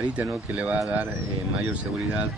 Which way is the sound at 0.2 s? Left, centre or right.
Right.